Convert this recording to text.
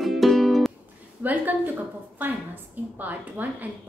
Welcome to Cup of Finance. In part 1 and